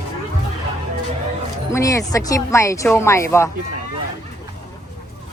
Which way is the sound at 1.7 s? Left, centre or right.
Centre.